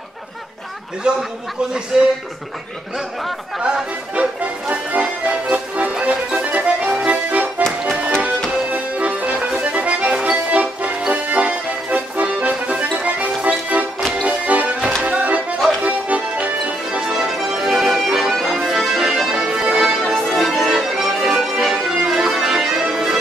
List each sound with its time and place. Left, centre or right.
1.0 s a man's voice: centre
3.6 s music: centre
8.6 s music: right
9.5 s accordion: right
14.2 s music: right
15.8 s accordion: right
17.0 s music: centre
18.7 s accordion: centre